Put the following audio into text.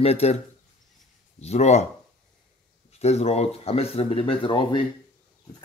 מילימטר, זרוע, שתי זרועות, 15 מילימטר עובי.